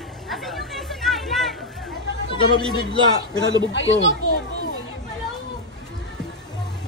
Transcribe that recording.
Asan yung Quezon Island? Huwag ka mabibigla. Pinalubog ko. Ayun ang bobo.